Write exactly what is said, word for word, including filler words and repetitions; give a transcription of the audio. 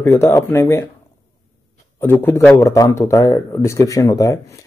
होता है अपने में जो खुद का वृत्तांत होता है, डिस्क्रिप्शन होता है।